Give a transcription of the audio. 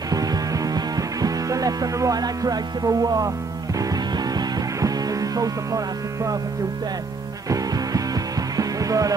The left and the right, they create civil war. This is forced upon us from birth until death. We've heard